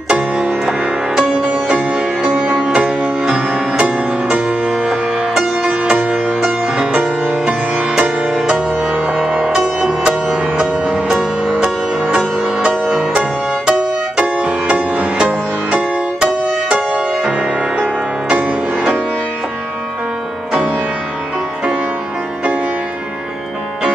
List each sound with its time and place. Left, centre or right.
0.1 s music: right
4.6 s music: centre
7.4 s music: centre
8.5 s music: right
12.6 s music: right